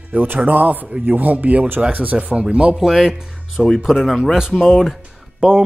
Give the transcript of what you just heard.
It will turn off. You won't be able to access it from remote play. So we put it on rest mode. Boom.